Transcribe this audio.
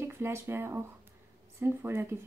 Vielleicht wäre auch sinnvoller gewesen.